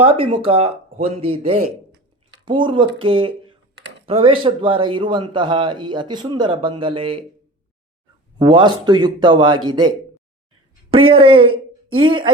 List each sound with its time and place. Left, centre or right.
0.0 s a man's voice: right
8.4 s a man's voice: right
10.9 s a woman's voice: right